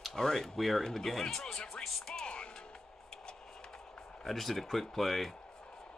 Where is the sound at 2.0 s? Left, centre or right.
Centre.